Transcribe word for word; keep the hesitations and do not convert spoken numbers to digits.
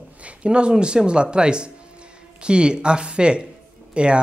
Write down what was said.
E nós não dissemos lá atrás que a fé é a